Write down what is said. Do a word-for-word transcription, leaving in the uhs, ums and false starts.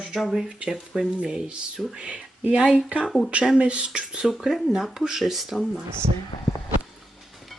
Drożdżowy w ciepłym miejscu. Jajka utrzemy z cukrem na puszystą masę.